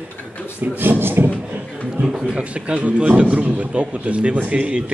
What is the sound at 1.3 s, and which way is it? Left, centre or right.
A man's voice, right.